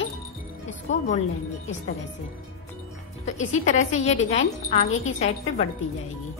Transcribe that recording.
इसको बुन लेंगे इस तरह से। तो इसी तरह से ये डिजाइन आगे की साइड पे बढ़ती जाएगी।